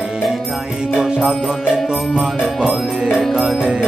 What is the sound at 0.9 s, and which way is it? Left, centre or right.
Music, centre.